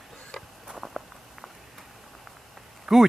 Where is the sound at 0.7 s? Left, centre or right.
Centre.